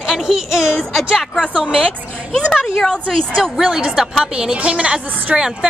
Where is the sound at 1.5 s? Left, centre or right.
Right.